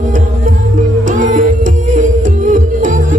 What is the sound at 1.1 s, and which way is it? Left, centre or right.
Music, right.